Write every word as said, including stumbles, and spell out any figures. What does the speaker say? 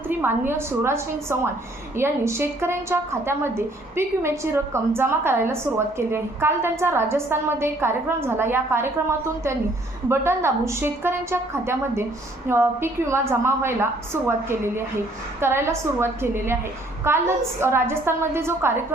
माननीय शिवराज सिंग चौहान यांनी शेतकऱ्यांच्या खात्यामध्ये पीक विम्याची रक्कम जमा करायला सुरुवात केली आहे. काल त्यांचा राजस्थानमध्ये एक कार्यक्रम झाला. या कार्यक्रमातून त्यांनी बटन दाबून शेतकऱ्यांच्या खात्यामध्ये पीक विमा जमा व्हायला सुरुवात केलेली आहे, करायला सुरुवात केलेली आहे. कालच राजस्थानमध्ये जो कार्यक्रम.